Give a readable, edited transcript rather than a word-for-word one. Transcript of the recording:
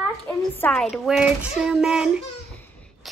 Back inside where Truman